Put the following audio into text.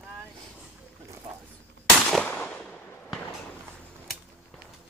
Five.